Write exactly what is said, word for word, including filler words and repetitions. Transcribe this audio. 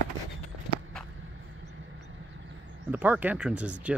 And the park entrance is just